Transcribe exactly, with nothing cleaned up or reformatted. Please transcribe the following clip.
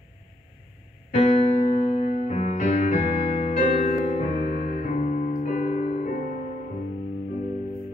(no speech)